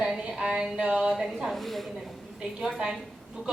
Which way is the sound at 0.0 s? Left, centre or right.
Centre.